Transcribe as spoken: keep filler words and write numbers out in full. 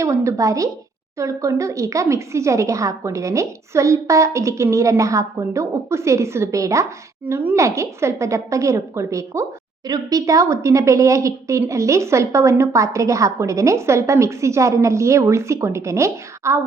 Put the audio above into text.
ಒಂದು ಬಾರಿ ತೊಳ್ಕೊಂಡು ಈಗ ಮಿಕ್ಸಿ ಜಾರಿಗೆ ಹಾಕ್ಕೊಂಡಿದ್ದೇನೆ. ಸ್ವಲ್ಪ ಇದಕ್ಕೆ ನೀರನ್ನು ಹಾಕ್ಕೊಂಡು ಉಪ್ಪು ಸೇರಿಸೋದು ಬೇಡ, ನುಣ್ಣಗೆ ಸ್ವಲ್ಪ ದಪ್ಪಗೆ ರುಬ್ಕೊಳ್ಬೇಕು. ರುಬ್ಬಿದ ಉದ್ದಿನ ಬೇಳೆಯ ಹಿಟ್ಟಿನಲ್ಲಿ ಸ್ವಲ್ಪವನ್ನು ಪಾತ್ರೆಗೆ ಹಾಕ್ಕೊಂಡಿದ್ದೇನೆ, ಸ್ವಲ್ಪ ಮಿಕ್ಸಿ ಜಾರಿನಲ್ಲಿಯೇ ಉಳಿಸಿಕೊಂಡಿದ್ದೇನೆ. ಆ.